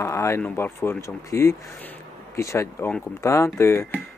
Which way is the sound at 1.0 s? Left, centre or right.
Left.